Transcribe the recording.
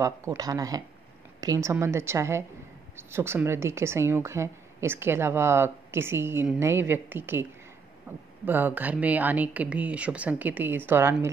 आपको उठाना है। प्रेम संबंध अच्छा है, सुख समृद्धि के संयोग हैं। इसके अलावा किसी नए व्यक्ति के घर में आने के भी शुभ संकेत इस दौरान मिल।